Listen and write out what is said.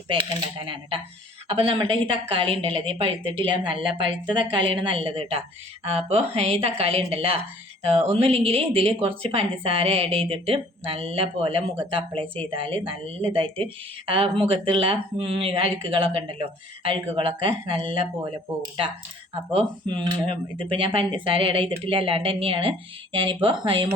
Pack ഉണ്ടാക്കാനാണ് കേട്ടോ. അപ്പം നമ്മുടെ ഈ തക്കാളി ഉണ്ടല്ലോ, ഇത് പഴുത്തിട്ടില്ല, നല്ല പഴുത്ത തക്കാളിയാണ് നല്ലത് കേട്ടോ. അപ്പോൾ ഈ തക്കാളി ഉണ്ടല്ലോ, ഒന്നുമില്ലെങ്കിൽ ഇതിൽ കുറച്ച് പഞ്ചസാര ആഡ് ചെയ്തിട്ട് നല്ല പോലെ മുഖത്ത് അപ്ലൈ ചെയ്താൽ നല്ല ഇതായിട്ട് ആ മുഖത്തുള്ള അഴുക്കുകളൊക്കെ ഉണ്ടല്ലോ, അഴുക്കുകളൊക്കെ നല്ല പോലെ പോകും കേട്ടോ. അപ്പോൾ ഇതിപ്പോൾ ഞാൻ പഞ്ചസാര ആഡ് ചെയ്തിട്ടില്ല, അല്ലാണ്ട് തന്നെയാണ് ഞാനിപ്പോൾ.